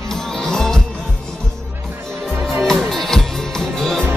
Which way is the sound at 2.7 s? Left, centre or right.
Centre.